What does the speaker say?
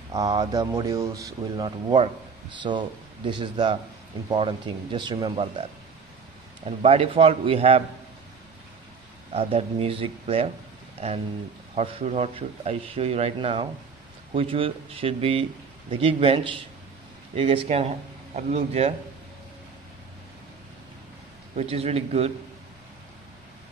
The modules will not work. So this is the important thing, just remember that. And by default we have that music player, and Hotshoot I show you right now, which should be the Geekbench. You guys can have a look there, which is really good.